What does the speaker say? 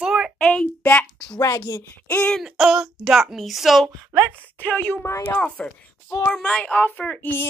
For a Bat Dragon in Adopt Me. So let's tell you my offer. For my offer is.